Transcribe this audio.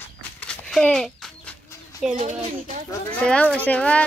Ya no va. Se va.